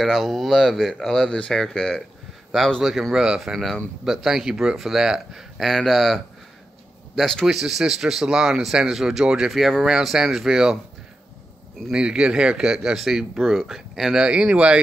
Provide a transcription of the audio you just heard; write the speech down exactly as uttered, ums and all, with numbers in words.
I love it. I love this haircut. I was looking rough, and um, but thank you, Brooke, for that. And uh, that's Twisted Sister Salon in Sandersville, Georgia. If you're ever around Sandersville, need a good haircut, go see Brooke. And uh, anyway.